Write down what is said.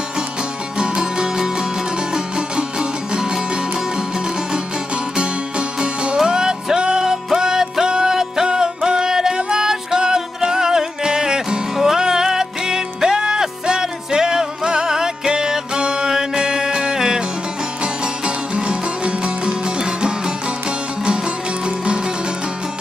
O që po thotë more shkodrane, o ti besën që ma ke dhone.